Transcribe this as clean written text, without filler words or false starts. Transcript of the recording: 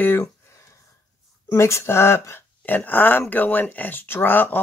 Mix it up, and I'm going as dry